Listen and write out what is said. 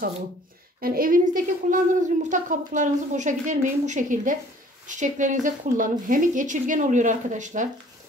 Kabuğu. Yani evinizdeki kullandığınız yumurta kabuklarınızı boşa gidermeyin. Bu şekilde çiçeklerinize kullanın. Hem geçirgen oluyor arkadaşlar.